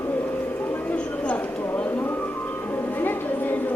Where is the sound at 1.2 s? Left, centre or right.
Left.